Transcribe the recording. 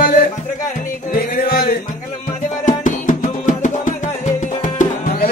భద్రకాళి నీకు మంగళమ్మ దేవరాణి మమ్మ.